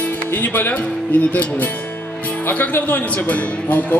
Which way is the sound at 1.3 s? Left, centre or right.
Left.